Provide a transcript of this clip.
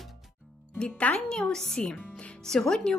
Вітання усім! Сьогодні у